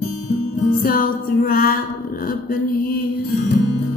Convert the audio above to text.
So thriving up in here.